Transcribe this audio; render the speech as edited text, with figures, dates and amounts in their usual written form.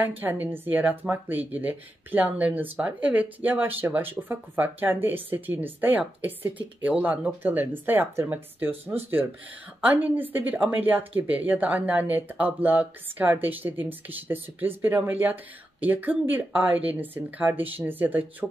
Kendinizi yaratmakla ilgili planlarınız var. Evet, yavaş yavaş ufak ufak kendi estetiğinizde estetik olan noktalarınızda yaptırmak istiyorsunuz diyorum. Annenizde bir ameliyat gibi ya da anneanne, abla, kız kardeş dediğimiz kişide sürpriz bir ameliyat. Yakın bir ailenizin, kardeşiniz ya da çok